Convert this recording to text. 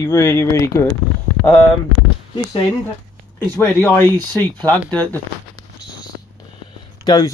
Really, really good. This end is where the IEC plug that goes.